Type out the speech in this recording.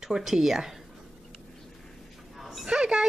Tortilla. Hi guys.